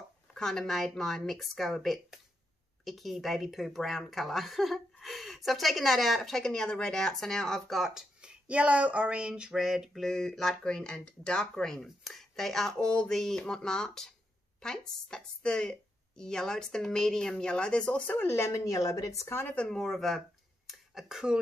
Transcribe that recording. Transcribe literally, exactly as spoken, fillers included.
Kind of made my mix go a bit icky baby poo brown colour. So I've taken that out. I've taken the other red out. So now I've got yellow, orange, red, blue, light green and dark green. They are all the Mont Marte paints. That's the yellow. It's the medium yellow. There's also a lemon yellow, but it's kind of a more of a, a cool